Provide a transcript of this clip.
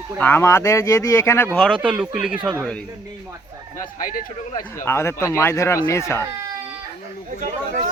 আমাদের যদি এখানে ঘর হতো, লুকিয়ে লুকিয়ে সব ধরে দিত। আমাদের তো মাছ ধরার নেশা।